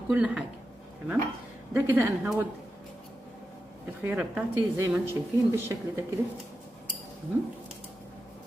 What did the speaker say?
كل حاجة. تمام. ده كده أنا هاخد الخيارة بتاعتي زي ما أنتم شايفين بالشكل ده كده.